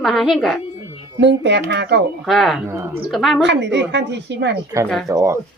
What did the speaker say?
มหาเฮงก็ 1859 ค่ะ มันก็มาหมด ขั้นนี้ดิขั้นที่ขี่มานี่ ขั้นนี้ก็ออก